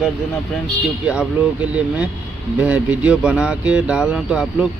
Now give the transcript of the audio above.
कर देना फ्रेंड्स, क्योंकि आप लोगों के लिए मैं वीडियो बना के डाल रहा हूँ, तो आप लोग।